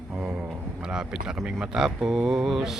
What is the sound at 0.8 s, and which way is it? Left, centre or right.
Speech, centre.